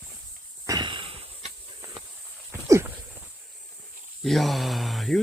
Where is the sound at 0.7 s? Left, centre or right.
Right.